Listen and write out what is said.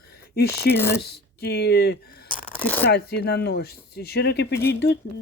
І щільності фіксації на ножці. Широкі підійдуть.